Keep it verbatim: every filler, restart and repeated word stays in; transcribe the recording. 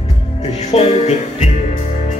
Ich folge dir.